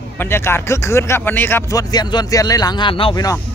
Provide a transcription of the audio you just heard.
บรรยากาศคึกคื้นครับวันนี้ครับ ส่วนเซียน ส่วนเซียนเลยหลังฮ้านเฮาพี่น้อง